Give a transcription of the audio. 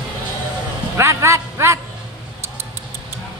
Rat, rat, rat.